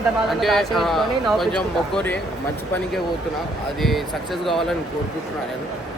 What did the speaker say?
అంటే కొంచెం మొక్కురి, మంచి పనికే పోతున్నా, అది సక్సెస్ కావాలని కోరుకుంటున్నా నేను.